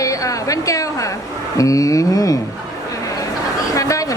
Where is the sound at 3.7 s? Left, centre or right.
Left.